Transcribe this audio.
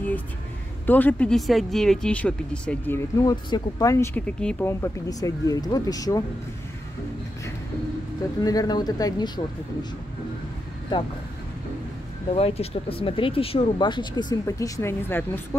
Есть. Тоже 59 и еще 59. Ну вот все купальнички такие, по-моему, по 59. Вот еще. Это, наверное, вот это одни шорты еще. Так, давайте что-то смотреть еще. Рубашечка симпатичная, не знаю, это мужской.